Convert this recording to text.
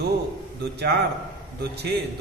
2 2 4 2 6।